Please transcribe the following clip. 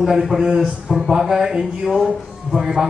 Daripada pelbagai NGO, berbagai.